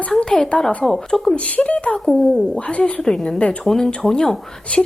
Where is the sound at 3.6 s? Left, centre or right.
Centre.